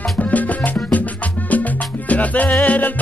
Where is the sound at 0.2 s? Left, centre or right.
Left.